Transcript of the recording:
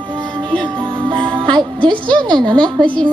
はい、10周年のね、節目。